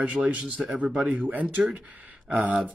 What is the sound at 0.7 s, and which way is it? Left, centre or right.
Speech, right.